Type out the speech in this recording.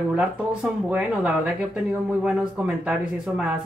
Regular todos son buenos, la verdad que he obtenido muy buenos comentarios y eso me hace